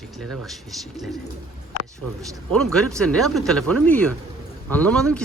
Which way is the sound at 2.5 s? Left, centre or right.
Centre.